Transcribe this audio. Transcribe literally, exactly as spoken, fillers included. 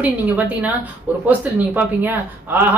நீங்க பாத்தீங்கன்னா ஒரு போஸ்டர் நீங்க பாப்பீங்க, ஆஹா.